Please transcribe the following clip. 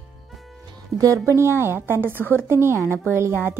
ഗർഭിണിയായ തന്റെ സുഹൃത്തിനെയാണ് പേളി.